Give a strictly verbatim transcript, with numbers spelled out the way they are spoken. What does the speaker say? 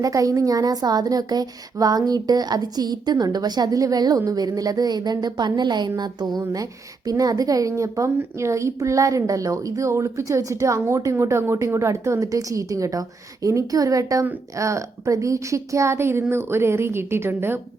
എന്റെ കയ്യിൽ നിന്ന് ഞാൻ ആ സാധനമൊക്കെ വാങ്ങിയിട്ട് അത് ചീറ്റുന്നുണ്ട്. പക്ഷെ അതിൽ വെള്ളമൊന്നും വരുന്നില്ല. അത് ഏതാണ്ട് പന്നലായെന്നാണ് തോന്നുന്നത്. പിന്നെ അത് കഴിഞ്ഞപ്പം ഈ പിള്ളേരുണ്ടല്ലോ, ഇത് ഒളിപ്പിച്ച് വെച്ചിട്ട് അങ്ങോട്ടും ഇങ്ങോട്ടും അങ്ങോട്ടും ഇങ്ങോട്ടും അടുത്ത് വന്നിട്ട് ചീറ്റും കേട്ടോ. എനിക്കൊരു വട്ടം പ്രതീക്ഷിക്കാതെ ഇരുന്ന് ഒരു എറി കിട്ടിയിട്ടുണ്ട്.